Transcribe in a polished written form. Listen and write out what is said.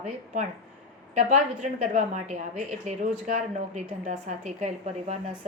પણ ટપાલ વિતરણ કરવા માટે આવે એટલે રોજગાર, નોકરી, ધંધા સાથે ગયેલ પરિવારના.